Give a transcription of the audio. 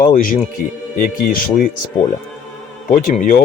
Жінки, які йшли з поля. Потім його